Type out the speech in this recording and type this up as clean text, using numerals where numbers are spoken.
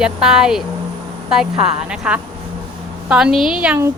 ยัดใต้ขานะคะ ตอนนี้ยัง